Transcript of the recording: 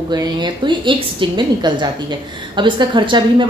गए हैं, तो ये एक सिटिंग में निकल जाती है। अब इसका खर्चा भी मैं